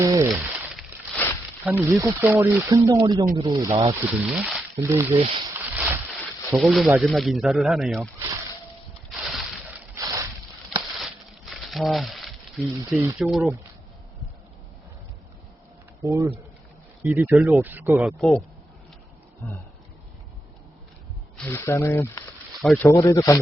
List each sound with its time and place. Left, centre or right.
0.0 s a sound: centre
1.6 s speech: centre
4.0 s speech: centre
4.8 s speech: centre
5.7 s vehicle: centre
6.6 s speech: centre
9.0 s a sound: centre
9.9 s boat: centre
10.9 s crumpling: centre
12.9 s speech: centre
16.0 s speech: centre
21.3 s speech: centre